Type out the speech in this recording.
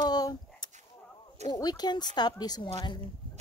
We can stop this one.